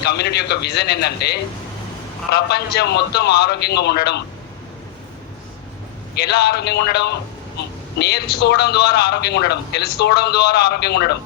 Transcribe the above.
Community యొక్క vision ఏంటంటే ప్రపంచం మొత్తం ఆరోగ్యంగా ఉండడం. ఎలా ఆరోగ్యంగా ఉండడం? నేర్చుకోవడం ద్వారా ఆరోగ్యంగా ఉండడం, తెలుసుకోవడం ద్వారా ఆరోగ్యంగా ఉండడం.